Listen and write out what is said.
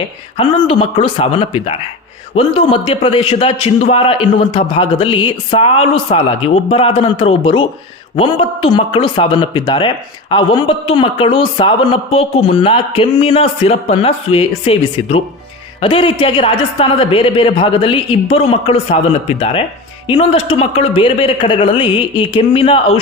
11 ಮಕ್ಕಳು ಸಾವನ್ನಪ್ಪಿದ್ದಾರೆ. ಒಂದು ಮಧ್ಯಪ್ರದೇಶದ ಚಿಂದ್ವಾರ ಎನ್ನುವಂಥ ಭಾಗದಲ್ಲಿ ಸಾಲು ಸಾಲಾಗಿ ಒಬ್ಬರಾದ ನಂತರ ಒಬ್ಬರು 9 ಮಕ್ಕಳು ಸಾವನ್ನಪ್ಪಿದ್ದಾರೆ. ಆ 9 ಮಕ್ಕಳು ಸಾವನ್ನಪ್ಪೋಕು ಮುನ್ನ ಕೆಮ್ಮಿನ ಸಿರಪ್ಪನ್ನು ಸೇವಿಸಿದ್ರು. ಅದೇ ರೀತಿಯಾಗಿ ರಾಜಸ್ಥಾನದ ಬೇರೆ ಬೇರೆ ಭಾಗದಲ್ಲಿ ಇಬ್ಬರು ಮಕ್ಕಳು ಸಾವನ್ನಪ್ಪಿದ್ದಾರೆ. ಇನ್ನೊಂದಷ್ಟು ಮಕ್ಕಳು ಬೇರೆ ಬೇರೆ ಕಡೆಗಳಲ್ಲಿ ಈ ಕೆಮ್ಮಿನ.